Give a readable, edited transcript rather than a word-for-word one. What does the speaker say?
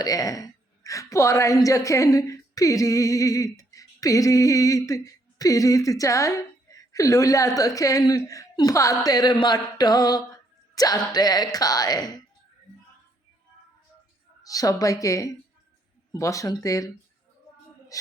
পরাইন যখন পিরিত পিরিত পিরিত চায়, লুলা তখন ভাতের মাট্ট চাটে খায়। সবাইকে বসন্তের।